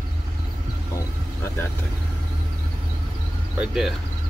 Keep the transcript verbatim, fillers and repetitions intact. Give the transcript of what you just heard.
Oh, not that thing. Right there.